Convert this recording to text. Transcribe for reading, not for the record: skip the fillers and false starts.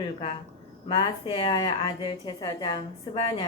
마아세야의 아들 제사장 스바냐.